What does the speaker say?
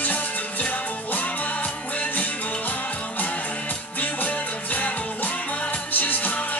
Just a devil woman with evil on her mind. Beware the devil woman, she's gonna.